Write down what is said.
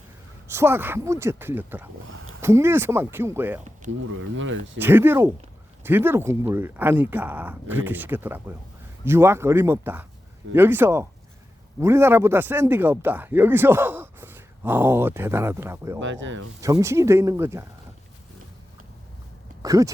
수학 한 문제 틀렸더라고요. 국내에서만 키운 거예요. 공부를 얼마나 열심히. 제대로 제대로 공부를 하니까 그렇게 시켰더라고요. 유학 어림없다. 여기서 우리나라보다 센 데가 없다. 여기서 대단하더라고요. 맞아요. 정신이 돼 있는 거죠. 그.